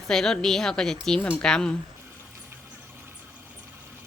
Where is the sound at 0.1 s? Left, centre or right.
Centre.